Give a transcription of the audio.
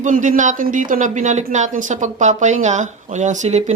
Ibon din natin dito na binalik natin sa pagpapahinga. O yan, silipin.